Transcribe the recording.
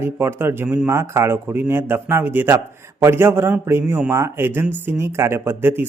પડતર જમીનમાં ખાડો ખોડીને દફનાવી દેતા પર્યાવરણ પ્રેમીઓમાં એજન્સીની કાર્યપદ્ધતિ.